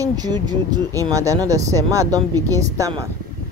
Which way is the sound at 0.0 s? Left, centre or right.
Centre.